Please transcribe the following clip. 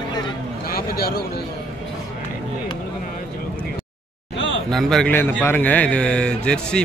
நண்பர்களே, இந்த பாருங்கள், இது ஜெர்சி.